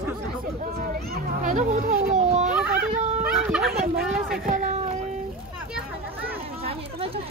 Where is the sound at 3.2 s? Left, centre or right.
Centre.